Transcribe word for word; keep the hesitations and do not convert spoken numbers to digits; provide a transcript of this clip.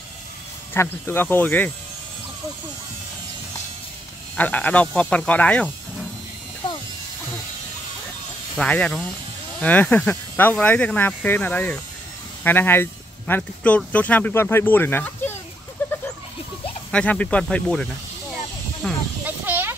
ឆាន់ទឹកអកោគេអាដបខប៉ិនកដៃហ៎ ខ្លាយដែរនោះទៅអីទេកណាផ្សេងអីថ្ងៃនេះថ្ងៃថ្ងៃចូលចូលឆ្នាំពីរពាន់ម្ភៃបួននេះណាថ្ងៃឆ្នាំពីរពាន់ម្ភៃបួននេះណា។ តែខេ។